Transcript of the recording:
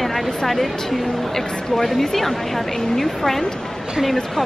And I decided to explore the museum. I have a new friend. Her name is